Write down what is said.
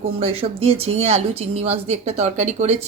কুমড়ো এসব দিয়ে ঝিঙে আলু চিংড়ি মাছ দিয়ে একটা তরকারি করেছি।